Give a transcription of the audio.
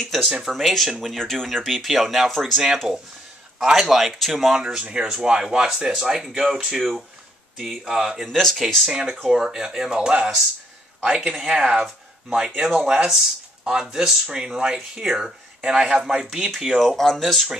This information when you're doing your BPO. Now, for example, I like two monitors, and here's why. Watch this. I can go to the, in this case, Santacor MLS. I can have my MLS on this screen right here, and I have my BPO on this screen.